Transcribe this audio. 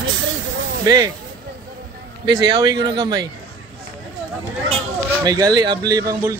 Be. Be, siyawi ko ng gamay. May gali, abli pang.